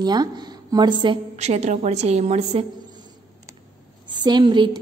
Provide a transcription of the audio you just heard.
અહીંયા મળશે, ક્ષેત્રફળ છે એ મળશે. સેમ રીત.